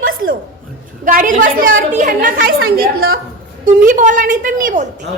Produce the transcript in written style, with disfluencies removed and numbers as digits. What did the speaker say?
बसलो. गाडीत बसल्यावरती ह्यांना काय सांगितलं, तुम्ही बोला नाही तर मी बोलते.